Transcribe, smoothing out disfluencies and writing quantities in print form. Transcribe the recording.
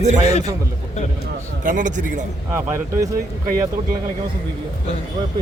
Violence ഉണ്ടല്ലോ കുട്ടികളെ. കണ്ണടച്ചിരിക്കണം. ആ, 18 വയസ്സ് കഴിയാത്ത കുട്ടികളെ കളിക്കുമ്പോൾ ശ്രദ്ധിക്കുക. കുഴപ്പമില്ല.